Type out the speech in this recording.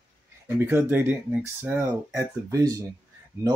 And because they didn't excel at the vision, no